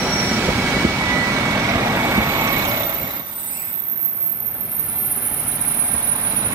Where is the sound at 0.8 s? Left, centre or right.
Right.